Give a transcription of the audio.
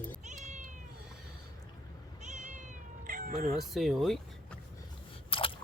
많이 왔어요.